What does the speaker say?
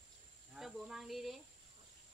Cho bố mang đi đi.